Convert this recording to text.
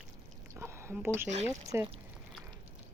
Боже, як це.